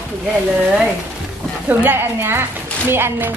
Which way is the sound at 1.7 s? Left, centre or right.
Right.